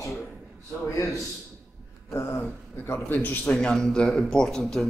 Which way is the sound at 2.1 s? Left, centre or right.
Left.